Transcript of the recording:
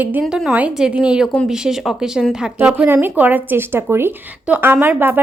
একদিন তো নয়, যেদিন এইরকম বিশেষ অকেশন থাকে তখন আমি করার চেষ্টা করি। তো আমার বাবার